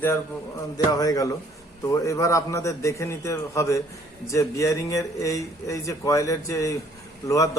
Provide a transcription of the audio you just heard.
দেওয়া হয়ে গেল। তো এবার আপনাদের দেখে নিতে হবে যে বিয়ারিংয়ের এই যে কয়েলের যে এই লোহার।